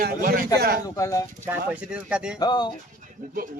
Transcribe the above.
लोकांना. काय पैसे देतात का ते? हो.